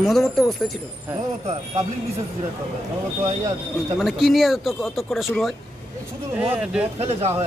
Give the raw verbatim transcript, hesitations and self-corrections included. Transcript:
মদমত্ত অবস্থায় ছিল। পাবলিক নিষেধ। মানে কি নিয়ে তর্ক করা শুরু হয়? শুধু মদ খেলে যা হয়।